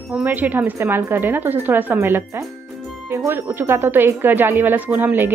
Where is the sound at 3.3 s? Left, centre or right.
Right.